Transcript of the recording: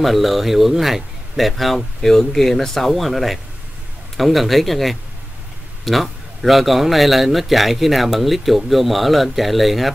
Mình lựa hiệu ứng này đẹp không, hiệu ứng kia nó xấu hay nó đẹp, không cần thiết nha các em. Nó rồi còn ở đây là nó chạy khi nào bạn click chuột vô mở lên chạy liền ha.